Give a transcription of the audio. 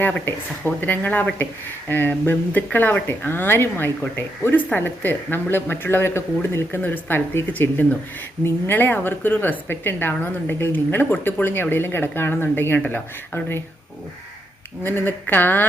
ആവട്ടെ, സഹോദരങ്ങളാവട്ടെ, ബന്ധുക്കളാവട്ടെ, ആരുമായിക്കോട്ടെ, ഒരു സ്ഥലത്ത് നമ്മൾ മറ്റുള്ളവരൊക്കെ കൂടി നിൽക്കുന്ന ഒരു സ്ഥലത്തേക്ക് ചെല്ലുന്നു. നിങ്ങളെ അവർക്കൊരു റെസ്പെക്റ്റ് ഉണ്ടാവണമെന്നുണ്ടെങ്കിൽ നിങ്ങൾ പൊട്ടിപ്പൊളിഞ്ഞ് എവിടെയെങ്കിലും കിടക്കുകയാണെന്നുണ്ടെങ്കിൽ ഉണ്ടല്ലോ, അവരുടെ ഇങ്ങനെ ഒന്ന്.